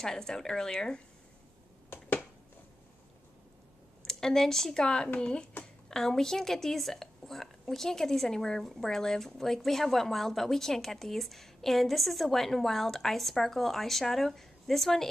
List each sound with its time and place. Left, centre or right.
0.0 s a woman's voice: centre
4.0 s speech: centre
5.9 s a woman's voice: centre